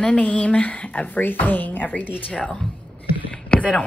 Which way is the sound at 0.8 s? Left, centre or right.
Left.